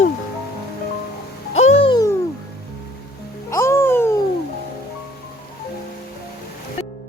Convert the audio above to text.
Oh! Oh!